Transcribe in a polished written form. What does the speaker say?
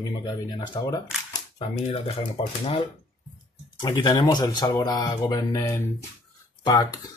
Mismo que venían hasta ahora. Las mini las dejaremos para el final. Aquí tenemos el Sálvora Government Pack.